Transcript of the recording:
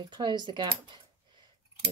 Close the gap.